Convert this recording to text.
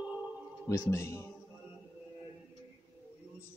with me.